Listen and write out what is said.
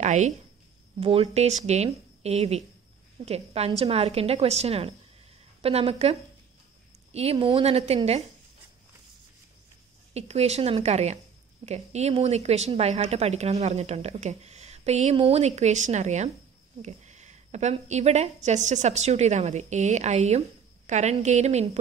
AI, voltage gain AV. Okay, അപ്പം 5 മാർക്കിന്റെ question ആണ്. അപ്പം നമുക്ക് ഈ മൂന്നെണ്ണത്തിന്റെ ഇക്വേഷൻ നമുക്കറിയാം. ഓക്കെ, ഈ മൂന്ന് equation by heart പഠിക്കണമെന്ന് പറഞ്ഞിട്ടുണ്ട്. ഓക്കെ, അപ്പോൾ ഈ മൂന്ന് ഇക്വേഷൻ അറിയാം. ഓക്കെ, അപ്പം ഇവിടെ ജസ്റ്റ് സബ്സ്റ്റിറ്റ്യൂട്ട് ചെയ്താൽ മതി. AIയും കറണ്ട് ഗെയിനും ഇൻപുട്ട്.